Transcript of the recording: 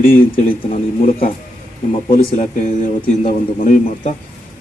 ಅಂತೇಳಿ ಅಂತ ನಾನು ಈ ಮೂಲಕ ನಮ್ಮ ಪೊಲೀಸ್ ಇಲಾಖೆ ವತಿಯಿಂದ ಒಂದು ಮನವಿ ಮಾಡ್ತಾ.